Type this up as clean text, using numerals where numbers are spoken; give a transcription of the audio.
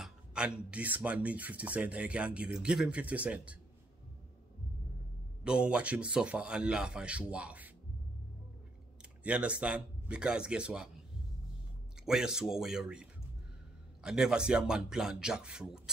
And this man needs 50 cents and you can give him. Give him 50 cents. Don't watch him suffer and laugh and show off. You understand? Because guess what happened? Where you sow, where you reap. I never see a man plant jackfruit.